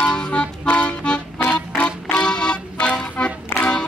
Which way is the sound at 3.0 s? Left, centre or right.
Left.